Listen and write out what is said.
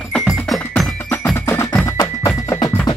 (no speech)